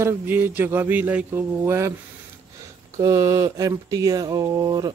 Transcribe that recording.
ये जगह भी लाइक वो है, एम्प्टी है और।